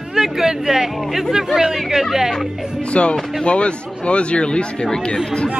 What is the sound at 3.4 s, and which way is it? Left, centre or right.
Speech, left.